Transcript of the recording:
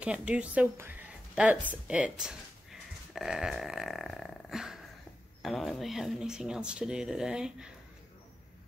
Can't do, so that's it. I don't really have anything else to do today.